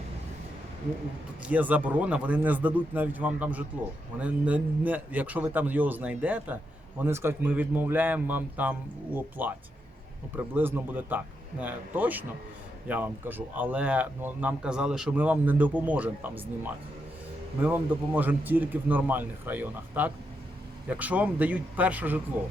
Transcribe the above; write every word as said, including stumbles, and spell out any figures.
У- у- Тут є заборона, вони не здадуть навіть вам там житло. Вони не, не, якщо ви там його знайдете, вони скажуть: "Ми відмовляємо вам там у оплаті". Ну, приблизно буде так. Не точно, я вам кажу, але, ну, нам казали, що ми вам не допоможемо там знімати. Ми вам допоможемо тільки в нормальних районах, так? Якщо вам дають перше житло,